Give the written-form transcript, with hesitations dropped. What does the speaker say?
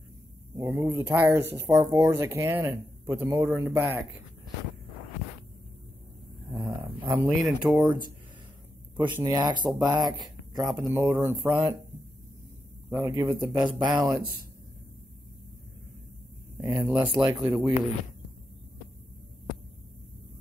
We'll move the tires as far forward as I can and put the motor in the back. I'm leaning towards pushing the axle back, dropping the motor in front. That'll give it the best balance and less likely to wheelie.